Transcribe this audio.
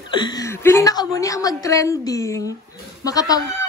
Feeling na ko muna ang mag-trending. Makapag.